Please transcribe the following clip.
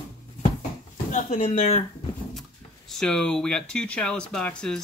Nothing in there. So we got two Chalice boxes.